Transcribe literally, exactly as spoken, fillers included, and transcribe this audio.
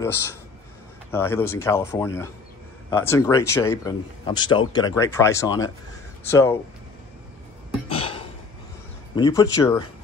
This, uh, he lives in California. Uh, it's in great shape, and I'm stoked, get a great price on it. So when you put your